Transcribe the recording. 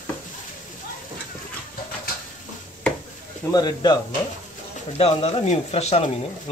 இந்த மாதிரி ரெட்டாக வரணும். ரெட்டாக வந்தால் தான் மீன் ஃப்ரெஷ்ஷான மீன்.